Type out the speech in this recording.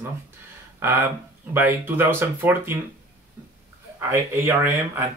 No? By 2014, ARM and